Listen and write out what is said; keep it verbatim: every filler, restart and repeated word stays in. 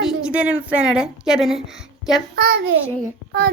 Bir gidelim Fener'e. Gel beni. Gel. Abi. Şey, gel.